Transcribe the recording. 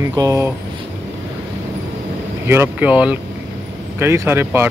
उनको यूरोप के और कई सारे पार्ट्स।